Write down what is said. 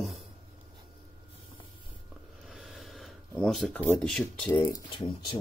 And once they're covered, they should take between 2